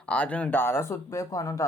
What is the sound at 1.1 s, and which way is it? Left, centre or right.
Speech, left.